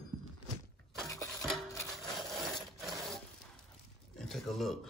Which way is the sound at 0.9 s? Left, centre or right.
Centre.